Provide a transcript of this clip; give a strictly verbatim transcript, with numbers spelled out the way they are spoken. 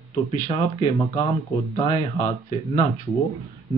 तो पेशाब के मकाम को दाएं हाथ से ना छुओ।